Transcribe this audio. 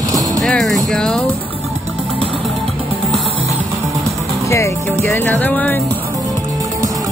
There we go. Okay, can we get another one?